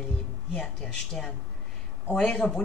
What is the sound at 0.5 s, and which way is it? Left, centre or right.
Speech, centre.